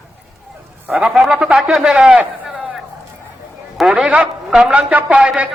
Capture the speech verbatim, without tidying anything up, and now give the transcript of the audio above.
นะครับพร้อมรับสตาร์ทเครื่องได้เลย คู่นี้ครับกำลังจะปล่อยเด็ก